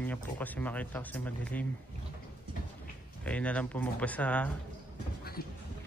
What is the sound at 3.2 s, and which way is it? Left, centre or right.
Speech, centre.